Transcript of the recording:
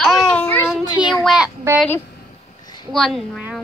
And he went barely one round.